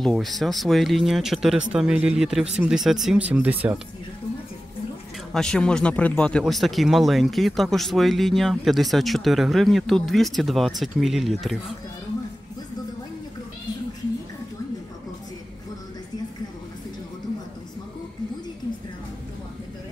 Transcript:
Лося, своя лінія 400 мл, 77,70. А ще можна придбати ось такий маленький, також своя лінія, 54 гривні, тут 220 мл. Без додавання зручній картонній упаковці. Воно додасть яскравого насиченого томатного смаку будь-яким стравам. Томатне пюре.